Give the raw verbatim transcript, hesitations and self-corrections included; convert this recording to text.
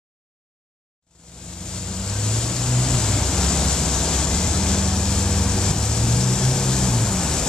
(no speech)